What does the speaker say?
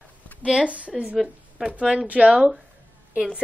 This is with my friend Joe in.